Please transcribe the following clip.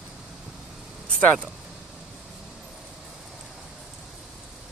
スタート。